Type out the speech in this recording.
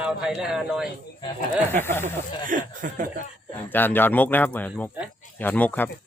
าวไทยและฮานอย อาจารย์หยอดมุกนะครับหยอดมุกหยอดมุกครับ